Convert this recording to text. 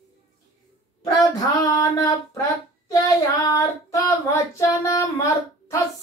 प्रधान प्रत्ययार्थ वचनमर्थ।